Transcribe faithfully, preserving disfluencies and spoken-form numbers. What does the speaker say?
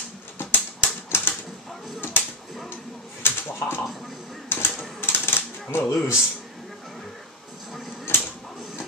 Wow. I'm gonna lose.